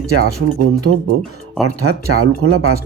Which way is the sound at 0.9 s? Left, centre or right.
Right.